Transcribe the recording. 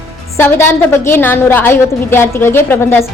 ಸಂವಿಧಾನದ ಬಗ್ಗೆ 450 ವಿದ್ಯಾರ್ಥಿಗಳಿಗೆ ಪ್ರಬಂಧ.